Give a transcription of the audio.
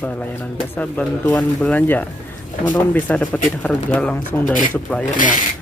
Layanan jasa bantuan belanja. Teman-teman bisa dapetin harga langsung dari suppliernya.